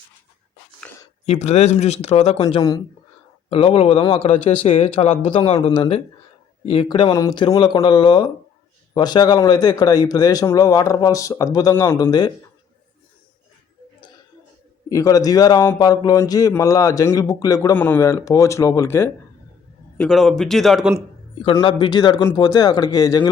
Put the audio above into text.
ఈ ప్రదేశం చూసిన తర్వాత కొంచెం లోపల పోదాము. అక్కడ వచ్చేసి చాలా అద్భుతంగా ఉంటుందండి. ఇక్కడే మనం తిరుమల కొండలలో వర్షాకాలంలో అయితే ఇక్కడ ఈ ప్రదేశంలో వాటర్ ఫాల్స్ అద్భుతంగా ఉంటుంది. ఇక్కడ దివ్యారామం పార్క్లోంచి మళ్ళా జంగిల్ బుక్లో కూడా మనం పోవచ్చు లోపలికి. ఇక్కడ ఒక బ్రిడ్జి దాటుకొని, ఇక్కడ ఉన్న బ్రిడ్జి దాటుకొని పోతే అక్కడికి జంగిల్.